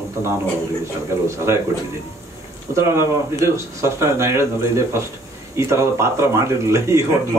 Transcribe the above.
ಅಂತ ನಾನು ಅವರಿಗೆ ಕೆಲವು ಸಲಹೆ ಕೊಟ್ಟಿದ್ದೀನಿ. ಒಂಥರ ಇದು ಫಸ್ಟ್ ನಾನು ಹೇಳಿದ್ನಲ್ಲ, ಇದೇ ಫಸ್ಟ್ ಈ ಥರದ ಪಾತ್ರ ಮಾಡಿರಲಿಲ್ಲ, ಈಗ ಒಂದು.